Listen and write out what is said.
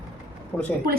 പുളിശ്ശേരി.